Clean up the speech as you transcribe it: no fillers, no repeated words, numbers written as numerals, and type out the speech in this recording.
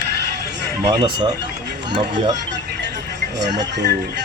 ಮಾನಸ, ನವ್ಯ ಮತ್ತು.